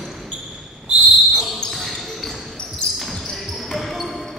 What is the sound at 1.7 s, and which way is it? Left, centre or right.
Basketball bounce, centre.